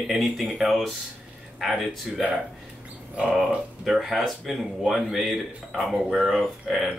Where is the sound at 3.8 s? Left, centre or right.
Centre.